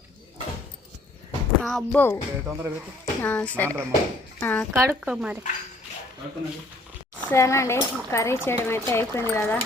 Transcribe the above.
అబ్బో. తొందరగా పెట్టు. సరే, కడుక్కో మరి. సరేనండి, కర్రీ చేయడం అయితే అయిపోయింది కదా.